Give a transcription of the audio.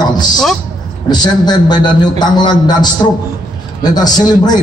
Presented by the New Tanglag Dance Troupe. Let us celebrate.